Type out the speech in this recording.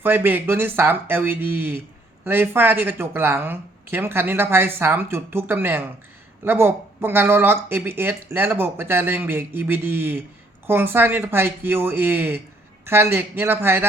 ไฟเบรกดวงที่ 3 LED ไฟฟ้าที่กระจกหลัง เข็มขัดนิรภัย 3 จุดทุกตำแหน่ง ระบบป้องกันล้อล็อก ABS และระบบกระจายแรงเบรก EBD โครงสร้างนิรภัย GOA คานเหล็กนิรภัย